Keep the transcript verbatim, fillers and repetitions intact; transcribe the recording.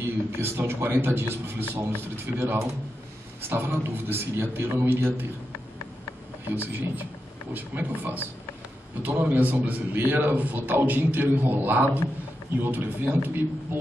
Questão de quarenta dias para o FLISOL no Distrito Federal, estava na dúvida se iria ter ou não iria ter. Aí eu disse: gente, poxa, como é que eu faço? Eu estou na organização brasileira, vou estar o dia inteiro enrolado em outro evento e